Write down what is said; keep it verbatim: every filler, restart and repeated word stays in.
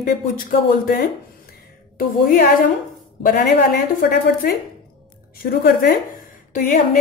पे पुचका बोलते हैं, तो वही आज हम बनाने वाले हैं। तो फटाफट से शुरू करते हैं। तो ये हमने।